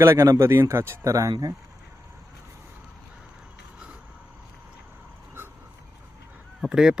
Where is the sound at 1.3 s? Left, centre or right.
Right.